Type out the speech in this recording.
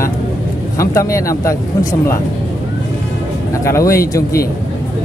Khamtam eh na bynta ki khun samla na ka lawei jong ki.